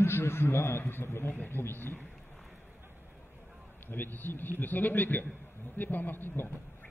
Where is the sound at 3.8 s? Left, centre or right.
Left.